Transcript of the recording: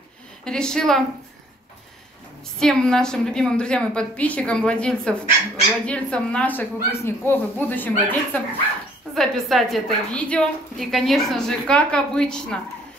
Решила всем нашим любимым друзьям и подписчикам, владельцам наших выпускников и будущим владельцам записать это видео. И, конечно же, как обычно,